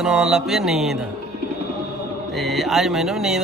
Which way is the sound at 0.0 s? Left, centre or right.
Centre.